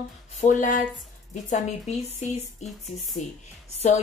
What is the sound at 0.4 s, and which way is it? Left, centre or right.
Speech, left.